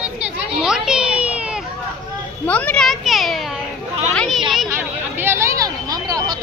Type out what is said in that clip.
મોટી મમરા કે ધાણી લઈ લ્યો. બે લઈ લો ને મમરા.